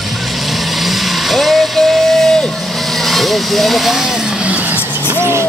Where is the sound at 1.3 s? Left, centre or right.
Centre.